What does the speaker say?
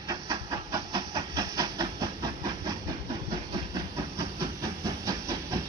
(no speech)